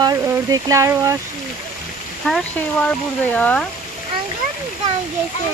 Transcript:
Ördekler var. Her şey var burada ya. Hangi geçiyor?